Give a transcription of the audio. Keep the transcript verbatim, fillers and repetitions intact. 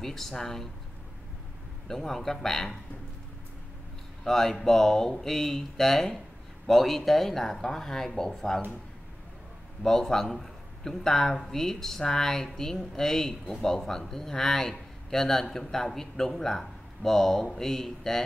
Viết sai, đúng không các bạn? Rồi Bộ Y tế. Bộ Y tế là có hai bộ phận. Bộ phận chúng ta viết sai tiếng Y của bộ phận thứ hai, cho nên chúng ta viết đúng là Bộ Y tế.